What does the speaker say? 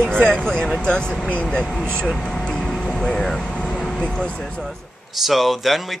Exactly, and it doesn't mean that you shouldn't be aware, because there's also... So then we